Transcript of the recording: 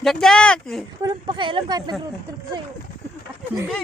Jack Jack! Walang pakialam kahit nag-road trip sa'yo. Hindi.